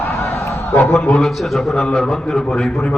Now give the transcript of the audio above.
কখন বলেছে? যখন আল্লাহর বান্দির উপর এই পরিমাণ।